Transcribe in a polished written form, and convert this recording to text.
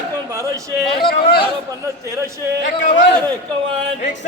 1200, 1250, 1300, 51.